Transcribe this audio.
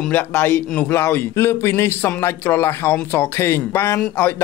ម្លាក់ដៃនោះឡើយ។ លើសពីនេះ សម្ដេចក្រឡាហោមសខេងបានឲ្យ